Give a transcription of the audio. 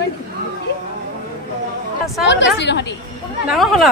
ডাঙৰ হ'ল।